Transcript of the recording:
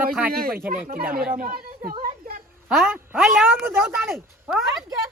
ફાટી પડશે લે એક દાડો. હા હા, લેવા હું જઉં તાણે. હા.